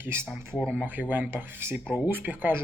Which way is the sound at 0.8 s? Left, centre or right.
Right.